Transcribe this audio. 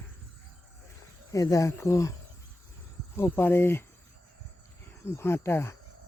এ দেখো ওপারে ভাটা।